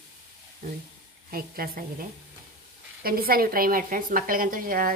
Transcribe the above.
ನೋಡಿ, high class ಆಗಿದೆ. ಖಂಡಿತ ನೀವು ಟ್ರೈ ಮಾಡಿ ಫ್ರೆಂಡ್ಸ್. ಮಕ್ಕಳಿಗಂತೂ.